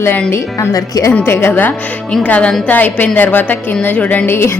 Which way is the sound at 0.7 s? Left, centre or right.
Left.